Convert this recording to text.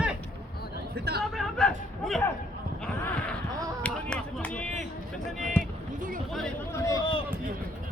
됐다. 천천히 천천히 천천히. 천천히.